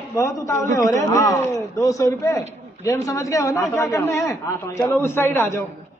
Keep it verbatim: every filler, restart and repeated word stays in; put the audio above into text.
बहुत उतावले हो रहे थे। दो सौ रुपए। गेम समझ गए हो ना क्या करने हैं? चलो उस साइड आ जाओ।